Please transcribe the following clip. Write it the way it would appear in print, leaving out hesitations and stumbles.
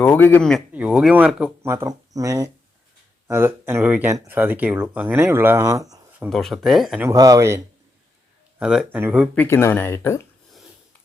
യോഗിഗമ്യം, യോഗിമാർക്ക് മാത്രമേ അത് അനുഭവിക്കാൻ സാധിക്കുകയുള്ളൂ. അങ്ങനെയുള്ള ആ സന്തോഷത്തെ അനുഭാവയൻ, അത് അനുഭവിപ്പിക്കുന്നവനായിട്ട്.